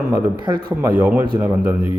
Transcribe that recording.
말은 8,0을 지나간다는 얘기.